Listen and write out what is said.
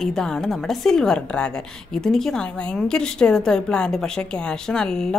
ഇതാണ് നമ്മുടെ silver dragon. ഇതെനിക്ക് ഭയങ്കര ഇഷ്ടമായിരുന്നു ഈ പ്ലാന്റ്. പക്ഷേ ക്യാഷ് നല്ല